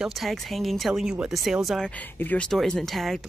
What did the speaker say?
Shelf tags hanging telling you what the sales are. If your store isn't tagged.